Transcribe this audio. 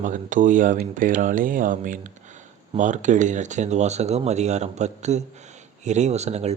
மகன் தூயாவின் பெயராலே ஆமீன். மார்க் எழுதிய நற்செய்தி வாசகம், அதிகாரம் 10, இறை வசனங்கள்.